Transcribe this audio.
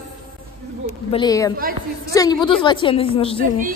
Блин. Все, не буду звать ее на день рождения.